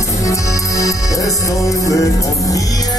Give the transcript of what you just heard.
Estoy recogiendo.